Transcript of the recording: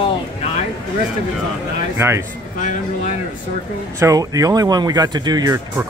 All nice. The rest of it's all nice. Nice. If I underline it or circle. So the only one we got to do your